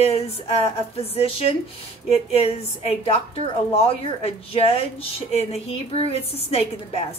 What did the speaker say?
Is a physician. It is a doctor, a lawyer, a judge. In the Hebrew, it's a snake in the basket.